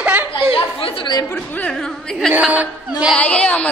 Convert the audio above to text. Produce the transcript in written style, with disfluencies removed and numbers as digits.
La lleva puesto que le den por culo, ¿no? No, que hay que llevamos.